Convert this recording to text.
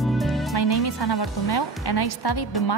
My name is Ana Bartomeu and I studied the